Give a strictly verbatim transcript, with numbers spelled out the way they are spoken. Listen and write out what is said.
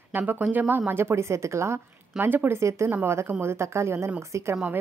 நம்ம கொஞ்சமாக மஞ்சள் பொடி சேர்த்துக்கலாம். மஞ்சள் பொடி சேர்த்து நம்ம வதக்கும் போது தக்காளி வந்து நமக்கு சீக்கிரமாகவே